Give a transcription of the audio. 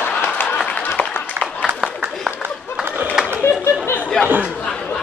Yeah.